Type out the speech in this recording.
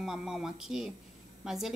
Uma mão aqui, mas ele